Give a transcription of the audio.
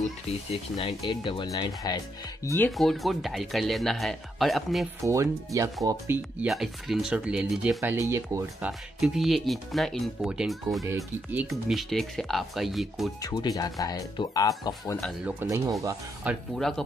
2369899#। ये कोड को डायल कर लेना है और अपने फ़ोन या कॉपी या स्क्रीनशॉट ले लीजिए पहले ये कोड का, क्योंकि ये इतना इम्पोर्टेंट कोड है कि एक मिस्टेक से आपका ये कोड छूट जाता है तो आपका फ़ोन अनलॉक नहीं होगा और पूरा का।